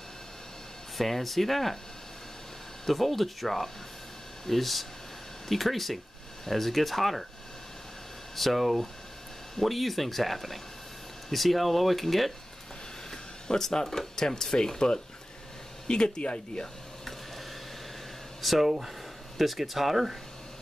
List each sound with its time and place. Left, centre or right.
0.9 s speech: centre
2.9 s speech: centre
8.4 s speech: centre; by 16.6 s left
18.4 s speech: centre